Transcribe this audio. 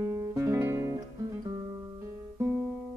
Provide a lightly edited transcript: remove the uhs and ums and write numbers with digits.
(no speech)